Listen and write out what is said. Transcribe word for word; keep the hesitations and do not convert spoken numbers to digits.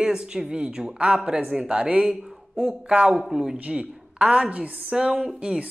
Neste vídeo apresentarei o cálculo de adição e